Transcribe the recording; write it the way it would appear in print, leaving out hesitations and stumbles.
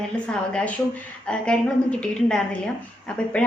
അതിനുള്ള സാവകാശവും കാര്യങ്ങളൊന്നും കിട്ടിയിട്ടുണ്ടായിരുന്നില്ല. അപ്പോൾ ഇപ്പോഴാണ്.